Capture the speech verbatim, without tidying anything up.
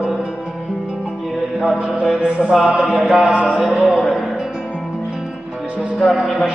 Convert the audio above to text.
Io c'aggio perso patria, casa e onore, io so' carne.